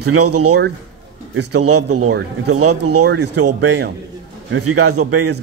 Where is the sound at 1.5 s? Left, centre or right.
Right.